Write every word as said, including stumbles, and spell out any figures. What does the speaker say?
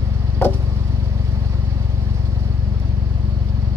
(no speech)